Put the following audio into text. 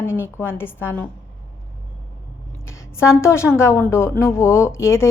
నీకు అందిస్తాను. సంతోషంగా ఉండు. నువ్వు ఏదైతే.